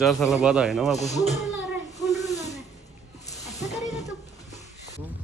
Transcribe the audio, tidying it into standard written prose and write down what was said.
4 साल बाद आए ना वापस। कौन रुला रहा है? कौन रुला रहा है? ऐसा करेगा तू?